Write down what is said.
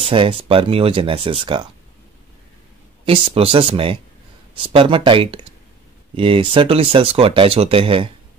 है स्पर्मियोजेनेसिस का। इस प्रोसेस में स्पर्मेटाइड ये सर्टोली सेल्स को अटैच होते हैं।